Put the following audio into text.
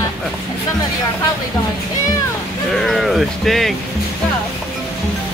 And some of you are probably going, ew. Ew, they stink. So.